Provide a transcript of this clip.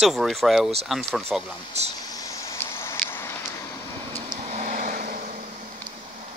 Silver roof rails and front fog lamps.